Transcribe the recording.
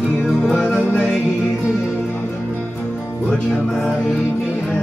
You were a lady, would you marry me?